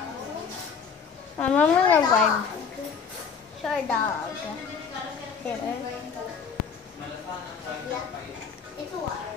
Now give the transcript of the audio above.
Mama, I'm gonna wipe. Sure dog. Here. It's water.